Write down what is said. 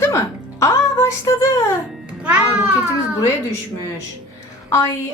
Değil mi? Aa, başladı. Aa, roketimiz buraya düşmüş. Ay.